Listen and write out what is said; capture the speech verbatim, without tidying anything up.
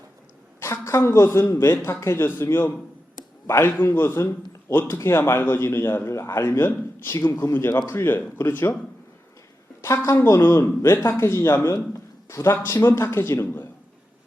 탁한 것은 왜 탁해졌으며 맑은 것은 어떻게 해야 맑아지느냐를 알면 지금 그 문제가 풀려요. 그렇죠? 탁한 거는 왜 탁해지냐면 부닥치면 탁해지는 거예요.